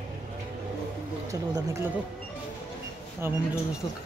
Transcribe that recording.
चलो उधर निकलो। तो अब हम जो दोस्तों।